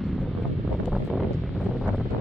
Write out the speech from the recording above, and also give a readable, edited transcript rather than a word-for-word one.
(no speech)